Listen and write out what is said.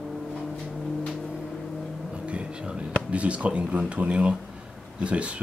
Okay, this is called ingrown toenail. This is.